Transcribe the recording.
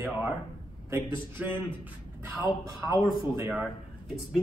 They are, like the strength, how powerful they are. It's been